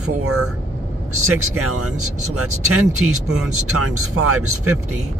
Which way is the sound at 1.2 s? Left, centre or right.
Right.